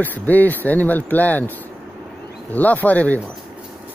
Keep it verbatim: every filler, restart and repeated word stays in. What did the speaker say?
Beasts, animal, plants. Love for everyone.